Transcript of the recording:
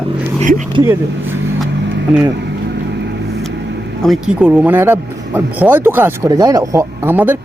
ঠিক আছে, মানে আমি কি করব, মানে একটা ভয় তো কাজ করে, জানি না আমাদের।